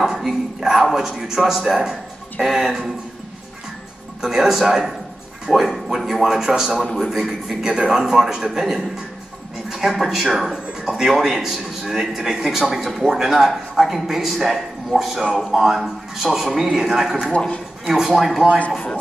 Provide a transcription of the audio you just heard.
How much do you trust that? And on the other side, boy, wouldn't you want to trust someone if they could get their unvarnished opinion? The temperature of the audiences, do they think something's important or not? I can base that more so on social media than I could before. You were flying blind before.